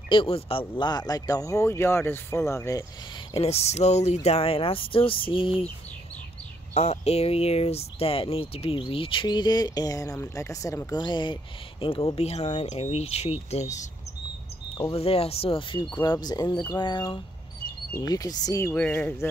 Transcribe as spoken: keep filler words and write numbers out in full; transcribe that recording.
It was a lot. Like the whole yard is full of it, and it's slowly dying. I still see uh, areas that need to be retreated, and I'm like I said, I'm gonna go ahead and go behind and retreat this. Over there, I saw a few grubs in the ground. You can see where the